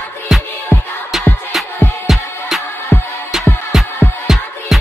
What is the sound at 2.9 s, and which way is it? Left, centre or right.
Music, left.